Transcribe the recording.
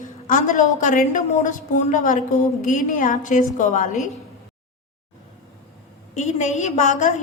అందులో ఒక 2-3 స్పూన్ల వరకు గీని యాడ్ చేసుకోవాలి. ఈ నెయ్యి బాగా